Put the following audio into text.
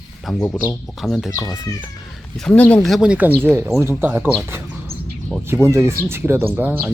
방법으로 뭐 가면 될 것 같습니다. 3년 정도 해보니까 이제 어느 정도 알 것 같아요. 뭐 기본적인 순칙이라던가.